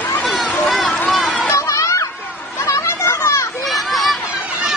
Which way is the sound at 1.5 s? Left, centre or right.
Left.